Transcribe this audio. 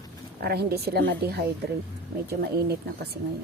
Para hindi sila ma-dehydrate. Medyo mainit na kasi ngayon.